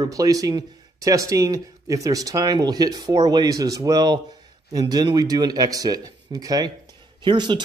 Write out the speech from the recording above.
Replacing, testing. If there's time, we'll hit four ways as well. And then we do an exit, okay? Here's the